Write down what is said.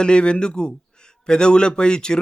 లేవెందుకు? పెదవులపై చిరు.